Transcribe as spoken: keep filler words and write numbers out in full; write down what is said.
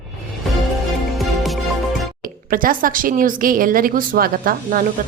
ಪ್ರಜಾಸಾಕ್ಷಿ ನ್ಯೂಸ್ಗೆ ಎಲ್ಲರಿಗೂ ಸ್ವಾಗತ. ನಾನು.